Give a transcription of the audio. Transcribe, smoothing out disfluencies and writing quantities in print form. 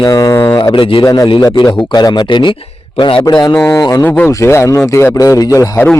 આપણે જીરાના લીલા પીરા હુકારા માટેની. પણ આપણે આનો અનુભવ છે, આનાથી આપણે રિઝલ્ટ સારું.